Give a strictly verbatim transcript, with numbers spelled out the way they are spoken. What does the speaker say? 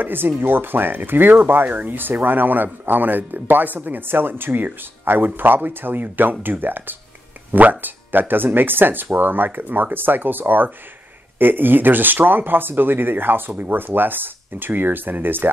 What is in your plan? If you're a buyer and you say, Ryan, I wanna, I wanna buy something and sell it in two years, I would probably tell you don't do that. Rent. That doesn't make sense where our market, market cycles are. It, you, there's a strong possibility that your house will be worth less in two years than it is now.